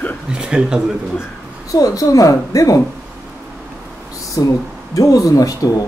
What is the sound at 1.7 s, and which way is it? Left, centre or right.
Speech, left.